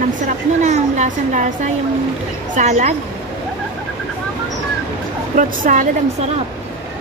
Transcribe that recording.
Ang sarap na ng lasang-lasa yung salad. Fruit salad, ang sarap.